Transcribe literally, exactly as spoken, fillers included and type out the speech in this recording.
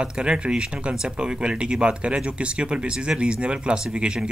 बात कर रहे हैं? Traditional concept of equality की बात कर रहे हैं, जो किसके ऊपर बेसिस है? रीजनेबल क्लासिफिकेशन के।